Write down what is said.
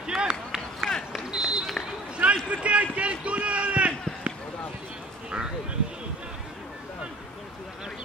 Chase again, get it done early!